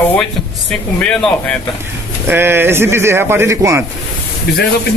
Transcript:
8 5690. Esse bezerro é a partir de quanto? Bezerro eu tô pedindo.